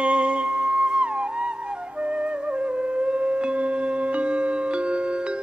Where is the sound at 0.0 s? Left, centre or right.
Right.